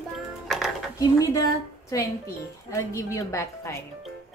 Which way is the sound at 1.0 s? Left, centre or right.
Centre.